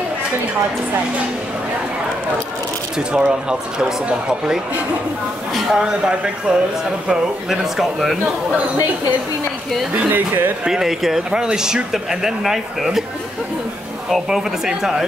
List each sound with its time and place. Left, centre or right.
3.1 s speech: centre
5.7 s speech: centre
9.9 s speech: right
10.6 s speech: centre
14.3 s speech: centre